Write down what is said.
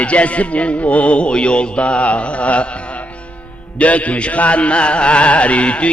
Nicesi bu yolda dökmüş kanları.